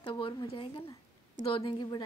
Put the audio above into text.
तब और मजा आएगा ना। 2 दिन की।